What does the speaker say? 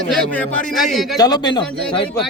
વેપારી નહીં. ચાલો બેનો, સાઈડ પર.